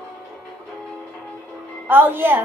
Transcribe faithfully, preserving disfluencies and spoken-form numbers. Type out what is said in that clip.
Oh yeah.